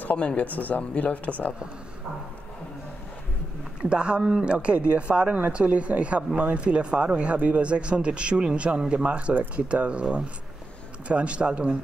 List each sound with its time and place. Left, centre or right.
0.0 s speech: left
3.9 s a man's voice: right